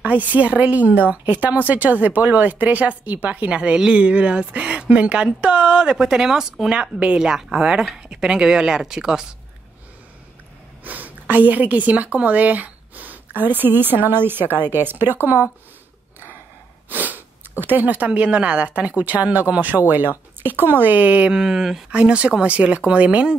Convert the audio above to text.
Ay, sí, es re lindo. Estamos hechos de polvo de estrellas y páginas de libros. Me encantó. Después tenemos una vela. A ver, esperen que voy a oler, chicos. Ay, es riquísima. Es como de... A ver si dice, no, no dice acá de qué es. Pero es como... Ustedes no están viendo nada, están escuchando como yo huelo. Es como de... Ay, no sé cómo decirles, como de menta.